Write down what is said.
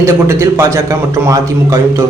இந்த கூட்டத்தில் பாஜக மற்றும் அதிமுகவையும்.